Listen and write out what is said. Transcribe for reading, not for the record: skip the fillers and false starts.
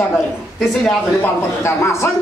गरेन। त्यसैले आज नेपाल पत्रकार महासंघ।